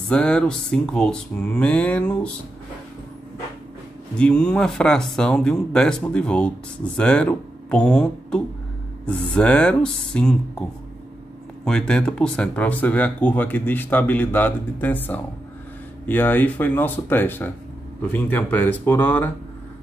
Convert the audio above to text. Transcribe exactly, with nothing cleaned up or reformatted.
zero vírgula cinco volts, menos de uma fração de um décimo de volts, zero ponto zero cinco, oitenta por cento, para você ver a curva aqui de estabilidade de tensão. E aí foi nosso teste, né? vinte amperes por hora.